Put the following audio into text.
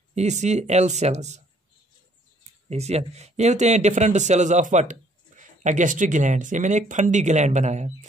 ECL cells, ECL, ये होते हैं different cells of what, gastric gland. ये मैंने एक फंडिक ग्लैंड बनाया।